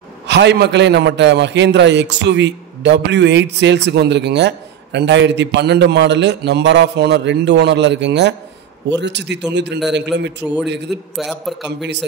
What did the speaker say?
Hi மக்களே, நம்மகிட்ட Mahindra XUV W8 சேல்ஸுக்கு வந்திருக்குங்க. 2012 model, number of owner 2 ஓனரில் இருக்குங்க. 1,92,000 கிலோமீட்டர் ஓடி இருக்குது. Paper company.